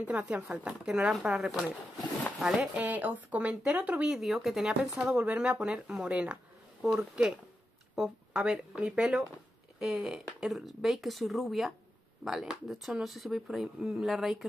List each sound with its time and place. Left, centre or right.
0.0 s speech: centre
2.9 s speech: right
4.1 s speech: centre